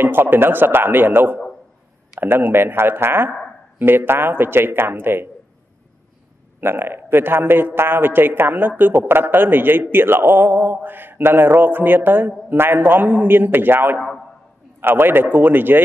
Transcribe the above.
ផុតពីហ្នឹង សិតតែអានេះអានោះ អាហ្នឹងមិនមែនហៅថាមេត្តាវិជ័យកម្មទេ។ ហ្នឹងហើយ គឺថាមេត្តាវិជ័យកម្មហ្នឹង គឺប្រព្រឹត្តទៅនិយាយពាក្យល្អហ្នឹងហើយ រកគ្នាទៅណែនាំមានប្រយោជន៍ អ្វីដែលគួរនិយាយ។